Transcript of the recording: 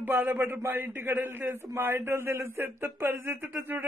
బాధపడరు. మా ఇంటి కడలు తెలుసు, మా ఇంటి వాళ్ళు తెలిస్తే ఎంత పరిస్థితి చూడండి.